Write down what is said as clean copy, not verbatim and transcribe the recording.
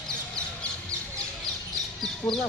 Pour la.